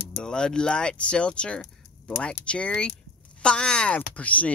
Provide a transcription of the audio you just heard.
Bud Light Seltzer, Black Cherry, 5%